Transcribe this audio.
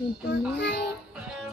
Hi.